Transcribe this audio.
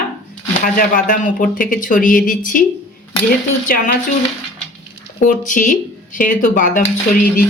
ভাজা বাদাম ওপর থেকে ছড়িয়ে দিচ্ছি। যেহেতু চানাচুর করছি সেহেতু বাদাম ছড়িয়ে দিচ্ছি।